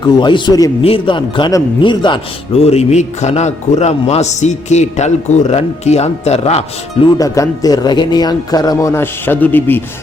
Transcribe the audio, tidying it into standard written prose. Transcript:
ஐஸ்வர்யம் நீர்தான், கனம் நீர்தான். லோரி மீ கனா குர மா சி கே டல்கு ரன் கி அந்த ரா லூட கந்தே ரகனி அங்கரமோனா ஷதுடிபி.